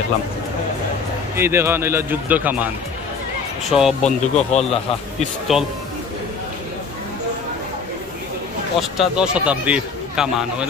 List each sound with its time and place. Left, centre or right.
1.3 s speech: centre
3.7 s a man's voice: centre
4.4 s speech: left
5.5 s a man's voice: centre
8.7 s a man's voice: centre